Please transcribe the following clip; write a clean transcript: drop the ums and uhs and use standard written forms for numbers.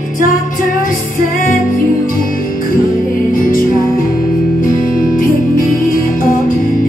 The doctor said you couldn't drive. Pick me up.